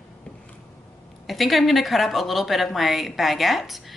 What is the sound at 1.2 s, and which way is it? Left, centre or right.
Speech, centre.